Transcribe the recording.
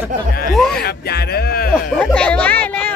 อย่าเด้อครับ อย่าเด้อ หัวใจวายแล้